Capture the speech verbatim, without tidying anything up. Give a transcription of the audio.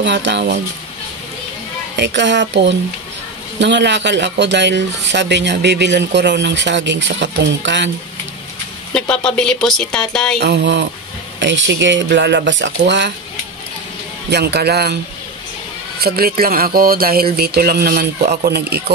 Tumatawag. Eh kahapon, nangalakal ako dahil sabi niya bibilan ko raw ng saging sa Kapungkan. Nagpapabili po si tatay. Oo. Ay sige, lalabas ako ha. Diyan ka lang. Saglit lang ako dahil dito lang naman po ako nag-ikot.